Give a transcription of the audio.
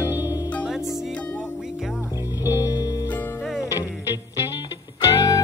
Let's see what we got. Hey!